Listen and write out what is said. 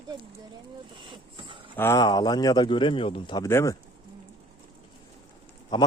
De göremiyorduk ki. Ha, Alanya'da göremiyordun tabii, değil mi? Ama